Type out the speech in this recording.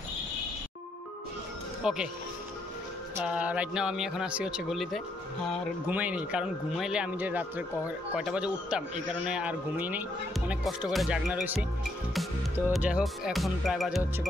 Okay, right now আমি এখন আসছি হচ্ছে গলিতে, আর ঘুমাই নেই, কারণ ঘুমাইলে আমি যে রাত্রে কয়টা বাজে উঠতাম, এই কারণে আর ঘুমিয়ে নেই, অনেক কষ্ট করে জাগনা রয়েছি। তো যাই হোক, এখন প্রায় বাজে হচ্ছে।